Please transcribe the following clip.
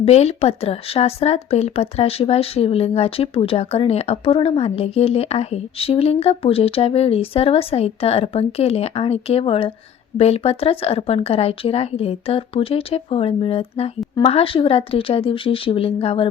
बेलपत्र. शास्त्रात बेलपत्राशिवाय शिवलिंगाची पूजा करणे अपूर्ण मानले गेले आहे. शिवलिंग पूजेच्या वेळी सर्व साहित्य अर्पण केले आणि केवळ बेलपत्रच अर्पण करायचे राहिले तर पूजेचे फळ मिळत नाही. महाशिवरात्रीच्या दिवशी शिवलिंगावर.